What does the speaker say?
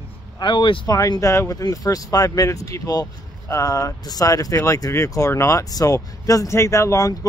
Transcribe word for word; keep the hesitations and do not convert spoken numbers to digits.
I always find that within the first five minutes, people uh, decide if they like the vehicle or not. So it doesn't take that long to go.